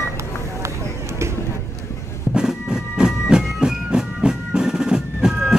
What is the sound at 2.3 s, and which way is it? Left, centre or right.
Music, centre.